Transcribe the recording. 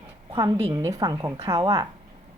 ความดิ่งในฝั่งของเขาอะ